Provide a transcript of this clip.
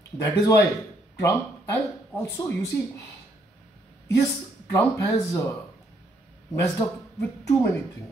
That is why Trump, and also you see, yes, Trump has messed up with too many things.